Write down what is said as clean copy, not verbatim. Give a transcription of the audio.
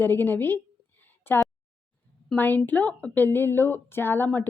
జరిగినవి. మా ఇంట్లో పెళ్ళిళ్ళు చాలా మటుకు.